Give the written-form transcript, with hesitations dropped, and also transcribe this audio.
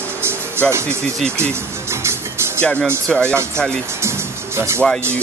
About CCGP. Get me on Twitter, Young Tally. That's YUNGTALLY.